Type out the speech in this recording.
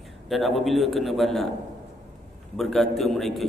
Dan apabila kena balak, berkata mereka.